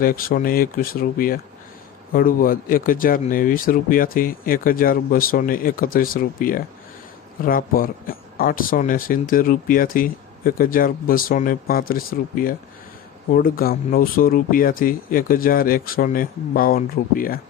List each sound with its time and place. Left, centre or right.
0.0 s speech: left